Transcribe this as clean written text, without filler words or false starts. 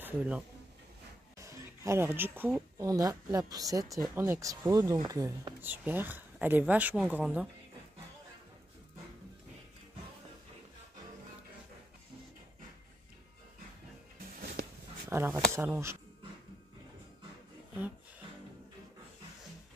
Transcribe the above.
Felin. Alors du coup, on a la poussette en expo, donc super. Elle est vachement grande, hein. Alors elle s'allonge. Hop.